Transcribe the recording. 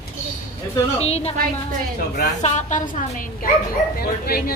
Ito no. Pinakamahal. Sobra? Para sa amin, gabi. Pero try nyo.